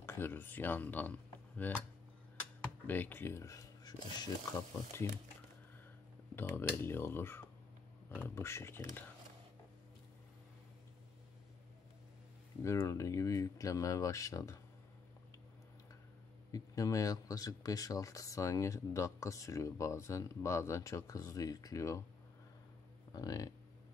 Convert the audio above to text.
Bakıyoruz yandan ve bekliyoruz. Şu ışığı kapatayım. Daha belli olur. Bu şekilde. Görüldüğü gibi yüklemeye başladı. Yükleme yaklaşık 5-6 saniye dakika sürüyor bazen. Bazen çok hızlı yüklüyor. Hani.